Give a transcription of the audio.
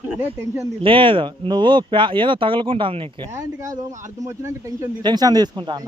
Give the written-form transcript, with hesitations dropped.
Tension లేదు, నువ్వు ఏదో తగులుకుంటాను నీకు. ప్యాంట్ కాదు, అర్థం వచ్చినాక టెన్షన్ టెన్షన్ తీసుకుంటాను.